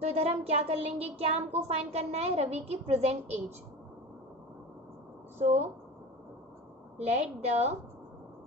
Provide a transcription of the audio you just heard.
तो इधर हम क्या कर लेंगे, क्या हमको फाइंड करना है, रवि की present age. So let the